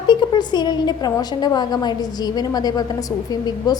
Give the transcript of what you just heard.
Happy couple സീരിയലിന്റെ പ്രൊമോഷന്റെ ഭാഗമായിട്ട് ജീവനും അതേപോലെ തന്നെ സൂഫിയും ബിഗ് ബോസ്.